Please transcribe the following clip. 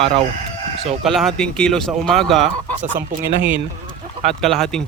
Araw. So kalahating kilo sa umaga sa 10 inahin at kalahating